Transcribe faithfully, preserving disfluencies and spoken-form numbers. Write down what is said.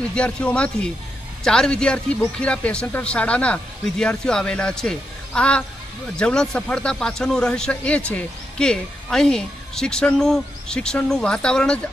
વિદ્યાર્થીઓમાંથી ચાર વિદ્યાર્થી બોખીરા પેસેન્ટર શાળાના વિદ્યાર્થીઓ આવેલા છે. આ જ્વલંત સફળતા પાછળનું રહસ્ય એ છે કે અહીં શિક્ષણનું શિક્ષણનું વાતાવરણ જ.